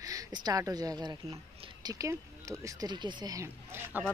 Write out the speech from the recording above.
Start हो जाएगा रखना, ठीक है। तो इस तरीके से है। अब आप।